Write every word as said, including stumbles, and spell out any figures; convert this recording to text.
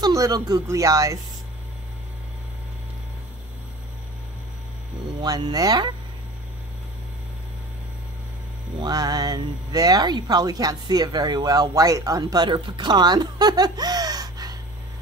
Some little googly eyes. One there. One there. You probably can't see it very well. White on butter pecan.